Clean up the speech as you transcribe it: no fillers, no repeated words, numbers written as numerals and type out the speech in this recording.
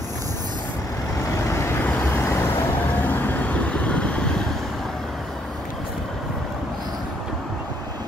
(no speech)